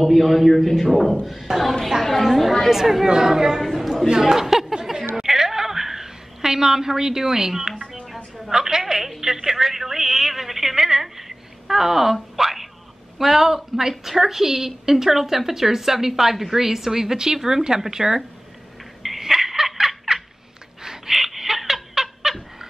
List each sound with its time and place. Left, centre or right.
0.1 s a man's voice: centre
2.7 s a woman's voice: centre
3.6 s a man's voice: centre
4.2 s chatter: centre
5.1 s a sound: centre
8.5 s a woman's voice: right
19.1 s a sound: centre
22.3 s cat: centre